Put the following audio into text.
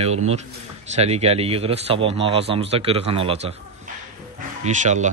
Olmur. Səliqəli yığırıq. Sabah mağazamızda qırğın olacaq. İnşallah.